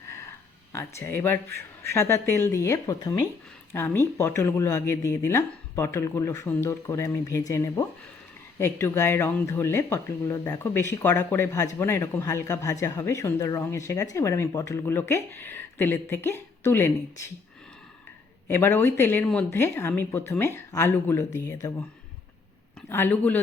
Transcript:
আচ্ছা, এবার সাদা তেল দিয়ে প্রথমেই আমি পটলগুলো আগে দিয়ে দিলাম। পটলগুলো সুন্দর করে আমি ভেজে নেব। একটু গায়ে রং ধরলে পটলগুলো দেখো, বেশি কড়া করে ভাজবো না, এরকম হালকা ভাজা হবে, সুন্দর রং এসে গেছে। এবার আমি পটলগুলোকে তেলের থেকে তুলে নিচ্ছি। এবার ওই তেলের মধ্যে আমি প্রথমে আলুগুলো দিয়ে দেবো। আলুগুলো।